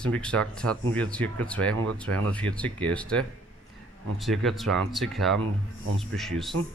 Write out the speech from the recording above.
Wie gesagt, hatten wir ca. 200, 240 Gäste und ca. 20 haben uns beschissen.